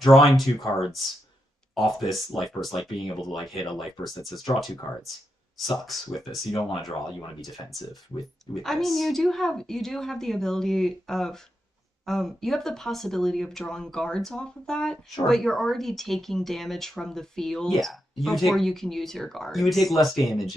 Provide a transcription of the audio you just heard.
Drawing 2 cards off this Life Burst, like being able to like hit a Life Burst that says draw 2 cards, sucks with this. You don't want to draw, you want to be defensive with I mean, this. You do have the ability of you have the possibility of drawing guards off of that, but you're already taking damage from the field before you can use your guards. You would take less damage.